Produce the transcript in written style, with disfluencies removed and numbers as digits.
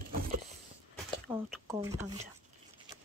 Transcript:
됐어. 두꺼운 상자.